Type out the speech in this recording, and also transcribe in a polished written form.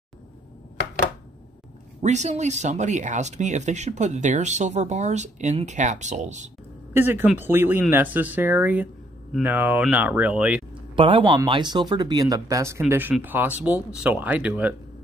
Recently, somebody asked me if they should put their silver bars in capsules. Is it completely necessary? No, not really. But I want my silver to be in the best condition possible, so I do it.